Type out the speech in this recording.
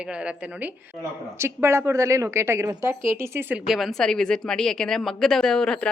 ಇರುತ್ತೆ ನೋಡಿ. ಚಿಕ್ಕಬಳ್ಳಾಪುರದಲ್ಲಿ ಲೊಕೇಟ್ ಆಗಿರುವಂಥ ಕೆಟಿಸಿ ಸಿಲ್ಕ್ಗೆ ಒಂದ್ಸಾರಿ ವಿಸಿಟ್ ಮಾಡಿ. ಯಾಕೆಂದರೆ ಮಗ್ಗದವ್ರ ಹತ್ರ.